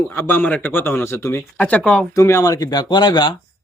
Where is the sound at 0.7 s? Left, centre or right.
Left.